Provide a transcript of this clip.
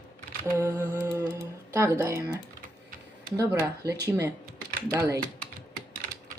Tak dajemy. Dobra, lecimy dalej.